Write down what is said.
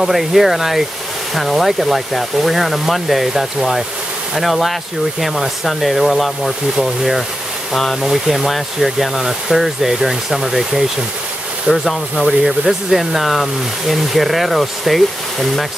Nobody here, and I kind of like it like that, but we're here on a Monday, that's why. I know last year we came on a Sunday, there were a lot more people here. And we came last year again on a Thursday during summer vacation. There was almost nobody here, but this is in Guerrero State in Mexico.